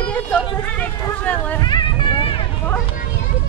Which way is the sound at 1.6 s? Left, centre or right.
Left.